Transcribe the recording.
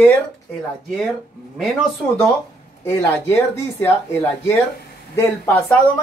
El ayer menos uno, el ayer dice, el ayer del pasado.